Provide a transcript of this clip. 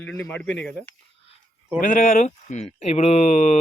ఎల్లుండి మాడిపోయినాయి కదా. ఉపేంద్ర గారు, ఇప్పుడు.